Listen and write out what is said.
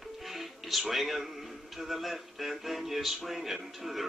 You swing 'em to the left and then you swing 'em to the